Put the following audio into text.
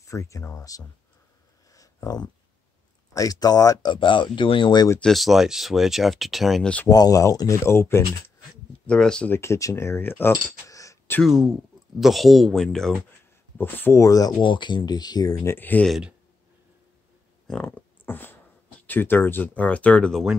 Freaking awesome. I thought about doing away with this light switch after tearing this wall out, and it opened the rest of the kitchen area up to the whole window before that wall came to here, and it hid, you know, two-thirds of, or a third of the window.